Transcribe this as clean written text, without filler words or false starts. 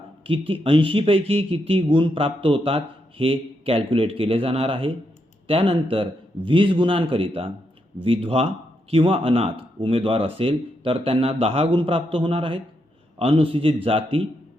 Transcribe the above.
किती 80पैकी किती गुण प्राप्त होतात हे कॅल्क्युलेट केले जाणार आहे. त्यानंतर 20 गुणांकरिता विधवा किंवा अनाथ उमेदवार असेल तर त्यांना 10 गुण प्राप्त होणार आहेत. अनुसूचित जाती.